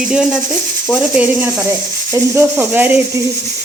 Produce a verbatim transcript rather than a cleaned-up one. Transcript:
വീഡിയോന്റെ അകത്ത് ഓരോ പേരിങ്ങനെ പറയാം, എന്തോ സ്വകാര്യമായിട്ട്.